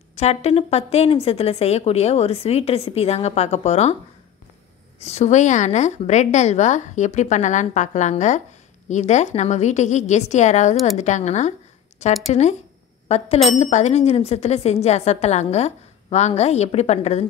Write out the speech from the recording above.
சட்டுன்னு 10 நிமிஷத்தில் செய்யக்கூடிய ஒரு ஸ்வீட் ரெசிபி தாங்க பார்க்க போகிறோம். சுவையான பிரெட் அல்வா எப்படி பண்ணலான்னு பார்க்கலாங்க. இதை நம்ம வீட்டுக்கு கெஸ்ட் யாராவது வந்துட்டாங்கன்னா சட்டுன்னு 10லேருந்து 15 நிமிஷத்தில் செஞ்சு அசத்தலாங்க. வாங்க எப்படி பண்ணுறதுன்னு.